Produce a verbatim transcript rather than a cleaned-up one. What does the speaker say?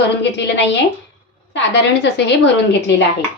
भरून घेतलेलं नाहीये, साधारणच असं हे भरून घेतलेलं आहे.